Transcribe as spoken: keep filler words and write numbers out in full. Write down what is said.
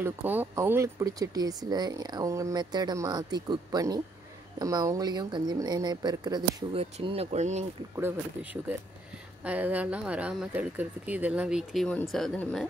அவங்களுக்கும் அவங்களுக்கு பிடிச்ச டேஸ்ட்டில் அவங்க மெத்தடை மாற்றி குக் பண்ணி நம்ம அவங்களையும் கன்சியூம் பண்ண. ஏன்னா இப்போ இருக்கிறது சுகர் சின்ன குழந்தைங்களுக்கு கூட வருது சுகர். அதெல்லாம் வராமல் தடுக்கிறதுக்கு இதெல்லாம் வீக்லி ஒன்ஸாவது நம்ம.